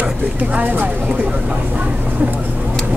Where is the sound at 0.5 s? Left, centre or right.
Right.